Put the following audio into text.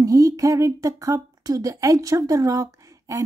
He carried the cup to the edge of the rock and